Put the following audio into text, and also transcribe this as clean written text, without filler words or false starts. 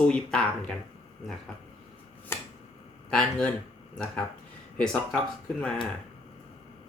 สู้ยิบตาเหมือนกันนะครับ การเงินนะครับ Page of Cups ขึ้นมา